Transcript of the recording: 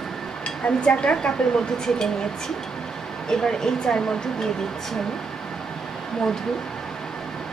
আমি চাটা কাপের মধ্যে ছেঁকে নিয়েছি। এবার এই চায়ের মধ্যে দিয়ে দিচ্ছি আমি মধু।